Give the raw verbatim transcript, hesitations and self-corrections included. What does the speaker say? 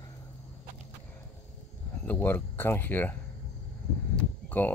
The water come here, go.